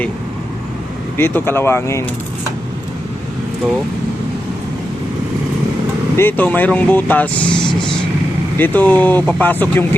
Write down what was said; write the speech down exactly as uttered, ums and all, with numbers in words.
Dito kalawangin. Ito. Dito mayroong butas. Dito papasok yung